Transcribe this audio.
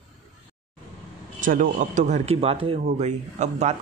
चलो अब तो घर की बात हो गई, अब बात।